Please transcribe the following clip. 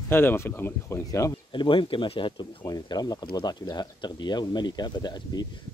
هذا ما في الأمر إخواني الكرام. المهم كما شاهدتم إخواني الكرام، لقد وضعت لها التغذية، والملكة بدأت.